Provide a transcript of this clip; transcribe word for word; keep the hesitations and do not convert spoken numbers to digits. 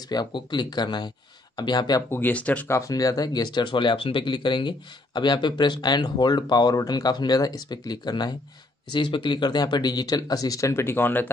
इस पर आपको क्लिक करना है। अब यहाँ पे आपको गेस्चर्स का ऑप्शन मिल जाता है, गेस्चर्स वाले ऑप्शन पे क्लिक करेंगे। अब यहाँ पे press and hold power button का ऑप्शन मिल जाता है, इस पर क्लिक करना है। जैसे इस पर क्लिक करते हैं यहाँ पे डिजिटल असिस्टेंट पे टिक ऑन रहता है।